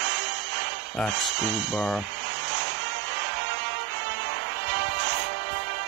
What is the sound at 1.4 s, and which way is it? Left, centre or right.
Speech, right.